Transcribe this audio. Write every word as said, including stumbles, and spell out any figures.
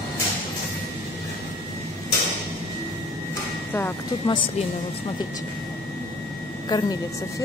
Так, тут маслины, вот смотрите. Кормилица.